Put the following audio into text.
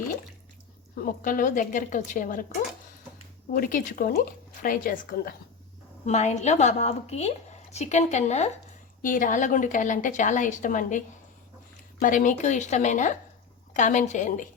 ముక్కలు దగ్గరికి వచ్చే వరకు ఉడికించుకొని ఫ్రై చేసుకుందాం. మా ఇంట్లో మా బాబుకి చికెన్ కన్నా ఈ రాళ్ళ గుండెకాయలు అంటే చాలా ఇష్టం అండి. మరి మీకు ఇష్టమేనా? కామెంట్ చేయండి.